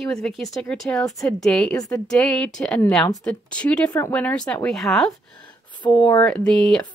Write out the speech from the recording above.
With Vicki Sticker Tales. Today is the day to announce the two different winners that we have for the